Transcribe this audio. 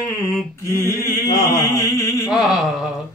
की।